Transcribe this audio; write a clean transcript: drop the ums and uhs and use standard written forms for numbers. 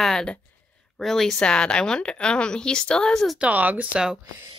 Really sad. I wonder, he still has his dog, so.